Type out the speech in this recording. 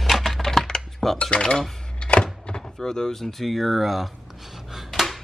Just pops right off. Throw those into your